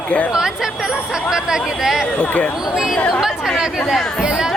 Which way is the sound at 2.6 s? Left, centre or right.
Centre.